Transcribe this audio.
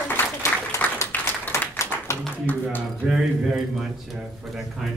Thank you very, very much for that kind.